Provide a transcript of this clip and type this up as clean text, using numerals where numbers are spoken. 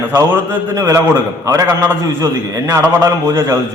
സൗഹൃദത്തിന് വില കൊടുക്കും, അവരെ കണ്ണടച്ച് വിശ്വസിക്കും. എന്നെ അടപടലം പൂജ ചതിച്ചു.